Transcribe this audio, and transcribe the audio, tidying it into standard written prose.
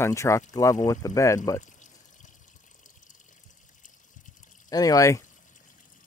Truck level with the bed, but anyway.